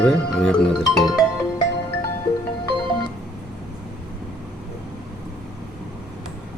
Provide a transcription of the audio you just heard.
আমি আপনাদেরকে।